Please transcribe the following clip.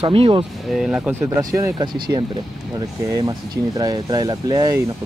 Amigos. En las concentraciones casi siempre, porque Mazzicini trae la play y nos